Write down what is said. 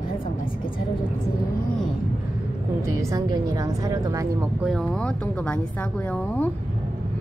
한상 맛있게 차려줬지. 공주 유산균이랑 사료도 많이 먹고요. 똥도 많이 싸고요.